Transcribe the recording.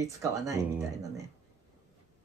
使わないみたいなね。